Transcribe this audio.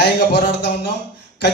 న్యాయంగా పోరాడుతూ ఉన్నాం.